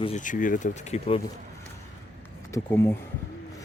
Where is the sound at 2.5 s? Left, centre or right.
Centre.